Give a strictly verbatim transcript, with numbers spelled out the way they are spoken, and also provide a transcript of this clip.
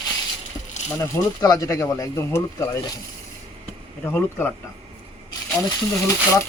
মানে হলুদ কালার যেটাকে বলে, একদম হলুদ কালার। এই দেখেন, এটা হলুদ কালারটা অনেক সুন্দর হলুদ কালার।